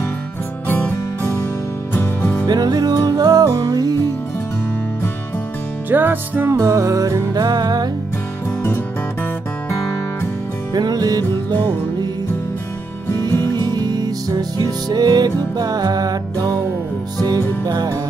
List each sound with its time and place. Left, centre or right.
0.7 s music: left
2.4 s music: right
5.9 s music: right
6.5 s music: right
10.7 s music: right
13.3 s music: left
13.6 s music: right
17.6 s music: right